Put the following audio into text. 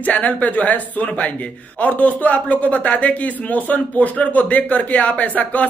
Channel पे जो है सुन पाएंगे। और दोस्तों आप लोग को बता दें कि इस मोशन पोस्टर को देख करके आप ऐसा कह